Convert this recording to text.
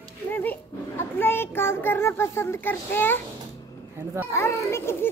में भी अपना एक काम करना पसंद करते हैं और उन्हें किसी।